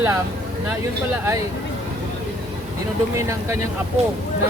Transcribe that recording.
Alam na yun pala ay dinudumi ng kanyang apo na.